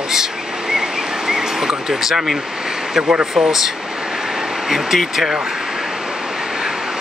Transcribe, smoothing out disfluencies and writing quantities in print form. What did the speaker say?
We're going to examine the waterfalls in detail.